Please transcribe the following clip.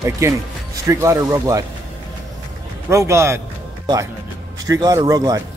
Hey Kenny, Street Glide or Road Glide? Road Glide. Glide. Street Glide or Road Glide?